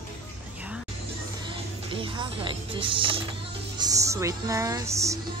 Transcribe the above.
Yeah, they have like this sweeteners.